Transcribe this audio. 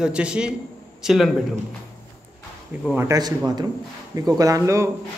ఇది వచ్చేసి children bedroom. మీకు అటాచ్డ్ బాత్రూమ్. మీకు ఒక దానిలో.